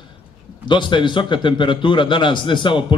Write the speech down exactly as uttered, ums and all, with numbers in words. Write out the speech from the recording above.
Dosta je visoka temperatura danas, ne samo.